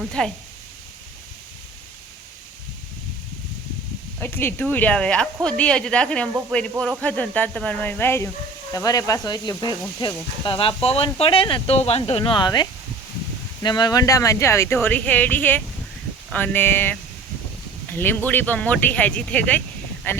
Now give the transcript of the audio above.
થાય. એટલી ધૂળ આવે આખો દી જ. દાખલે આમ બપોરની પોરો ખાધો ને તાર તમારે મારી વાયર્યું તો વરે પાછો એટલું ભેગું ભેગું. પવન પડે ને તો વાંધો ન આવે. ને અમારે વંડામાં જ આવી ધોરી હેડી હે અને લીંબુડી પણ મોટી હાજી થઈ ગઈ. અને.